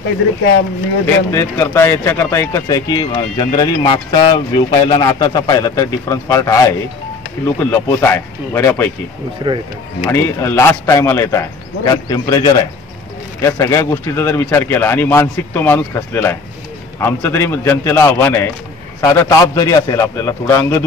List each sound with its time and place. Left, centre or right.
1.3 s speech: centre
9.4 s speech: centre
10.0 s speech: centre